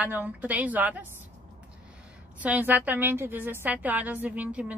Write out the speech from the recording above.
3 horas. São exatamente 17 horas e 20 minutos.